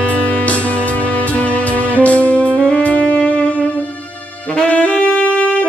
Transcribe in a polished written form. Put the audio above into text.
(no speech)